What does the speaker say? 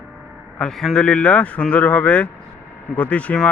আলহামদুলিল্লাহ, সুন্দরভাবে গতিসীমা।